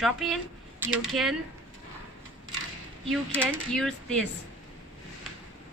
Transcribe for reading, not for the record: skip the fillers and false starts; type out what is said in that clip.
Shopping, you can use this.